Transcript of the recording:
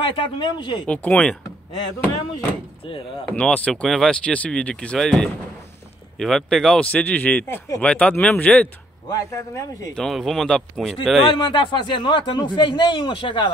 Vai estar do mesmo jeito. O Cunha. É, do mesmo jeito. Será? Nossa, o Cunha vai assistir esse vídeo aqui, você vai ver. Ele vai pegar você de jeito. Vai estar do mesmo jeito? Vai estar do mesmo jeito. Então eu vou mandar pro Cunha. O escritório mandar fazer nota, não fez nenhuma chegar lá.